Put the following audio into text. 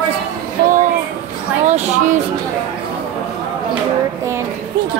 All shoes here and thank you.